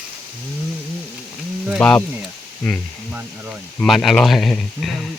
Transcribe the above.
บ้า มันอร่อย มันอร่อย